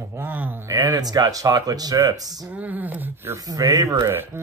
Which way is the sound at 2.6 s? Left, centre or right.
Centre.